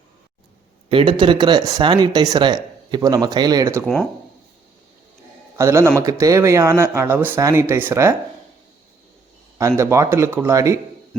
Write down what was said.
எடுத்திருக்கிற சானிடைசரை இப்போ நம்ம கையில் எடுத்துக்குவோம். அதில் நமக்கு தேவையான அளவு சானிடைசரை அந்த பாட்டிலுக்குள்ளாடி.